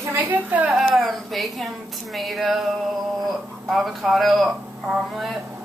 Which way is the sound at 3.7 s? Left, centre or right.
Centre.